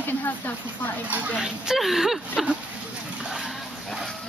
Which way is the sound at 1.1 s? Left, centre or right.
Right.